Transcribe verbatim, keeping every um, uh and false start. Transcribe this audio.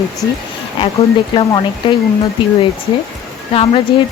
এখন দেখলাম অনেকটাই উন্নতি হয়েছে। তো আমরা যেহেতু।